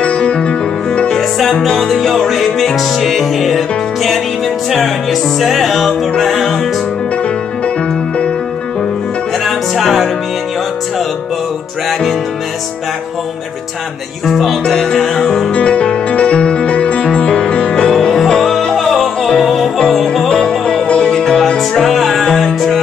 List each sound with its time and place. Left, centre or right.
0.0 s music: left
1.4 s music: centre
9.4 s music: centre
14.2 s music: centre
15.5 s music: left; by 19.4 s centre
19.4 s music: centre
20.2 s music: left
21.2 s music: centre